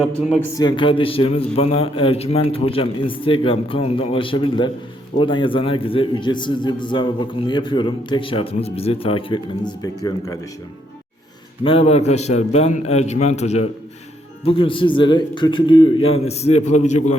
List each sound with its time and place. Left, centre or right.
0.5 s a man's voice: centre
11.6 s a man's voice: left